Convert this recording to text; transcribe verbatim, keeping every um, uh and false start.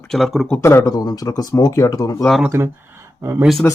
ചിലർക്കൊരു കുത്തലായിട്ട് തോന്നും, ചിലർക്ക് സ്മോക്കി ആയിട്ട് തോന്നും. ഉദാഹരണത്തിന് മേഴ്സിഡസ്.